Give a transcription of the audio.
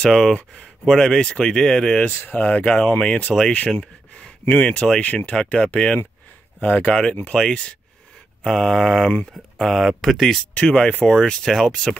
So what I basically did is got all my insulation, new insulation tucked up in, got it in place, put these 2x4s to help support.